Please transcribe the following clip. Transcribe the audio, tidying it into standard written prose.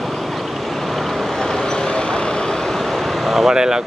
Qua đây là.